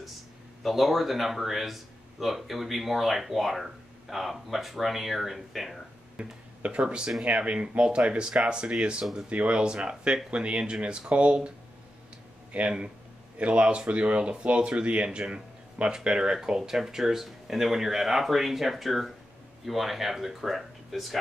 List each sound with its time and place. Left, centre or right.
0.7 s speech: centre
6.1 s speech: right
7.2 s speech: right
12.5 s speech: right; by 21.2 s centre